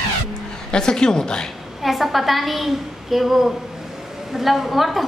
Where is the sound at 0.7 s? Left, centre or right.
Left.